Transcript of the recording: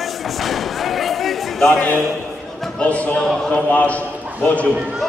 Daniel Boso, Tomasz Bodziuk.